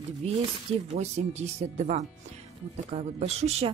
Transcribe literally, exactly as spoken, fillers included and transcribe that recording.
двести восемьдесят два. Вот такая вот большущая.